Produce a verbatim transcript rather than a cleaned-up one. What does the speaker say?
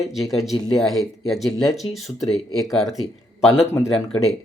जे काही जिल्हे आहेत, या जिल्ह्याची सूत्रे एका अर्थी पालकमंत्र्यांकडे.